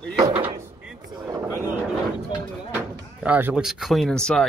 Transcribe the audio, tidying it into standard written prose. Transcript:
Gosh, it looks clean inside.